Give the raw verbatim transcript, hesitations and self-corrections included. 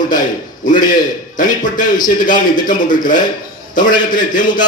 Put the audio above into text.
போட்டாய். உன்னுடைய தனிப்பட்ட விஷயத்துக்காக நீ திட்டம் போட்டிருக்கிற. தமிழகத்திலே திமுக.